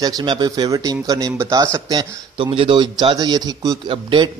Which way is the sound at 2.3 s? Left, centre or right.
Right.